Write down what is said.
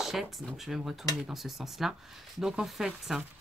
Donc je vais me retourner dans ce sens-là. Donc en fait,